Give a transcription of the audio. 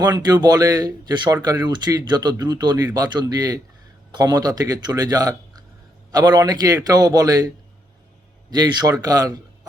কেউ বলে যে সরকারের উচিত যত দ্রুত নির্বাচন দিয়ে ক্ষমতা থেকে চলে যাক, আবার অনেকে এটাও বলে যে এই সরকার।